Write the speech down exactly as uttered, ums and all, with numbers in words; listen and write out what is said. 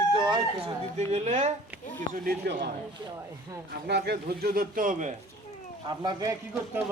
দিতে হয়, কিছু দিতে গেলে কিছু নিতে হয়। আপনাকে ধৈর্য ধরতে হবে, আপনাকে কি করতে হবে?